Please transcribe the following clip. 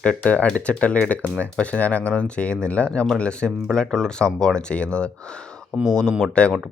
ഇട്ടിട്ട് അടിച്ചിട്ടല്ലേ എടുക്കുന്നത്. പക്ഷേ ഞാൻ അങ്ങനെയൊന്നും ചെയ്യുന്നില്ല. ഞാൻ പറഞ്ഞില്ലേ, സിമ്പിളായിട്ടുള്ളൊരു സംഭവമാണ് ചെയ്യുന്നത്. 3 മുട്ട അങ്ങോട്ട്.